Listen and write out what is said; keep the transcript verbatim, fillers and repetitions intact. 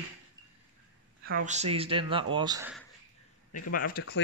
How seized in that was. I think I might have to clear.